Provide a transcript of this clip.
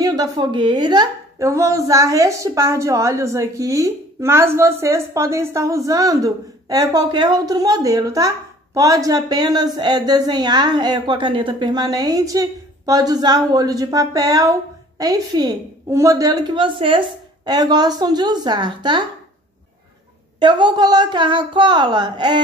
Da fogueira, eu vou usar este par de olhos aqui, mas vocês podem estar usando qualquer outro modelo, tá? Pode apenas desenhar com a caneta permanente, pode usar o olho de papel, enfim, o modelo que vocês gostam de usar, tá? Eu vou colocar a cola.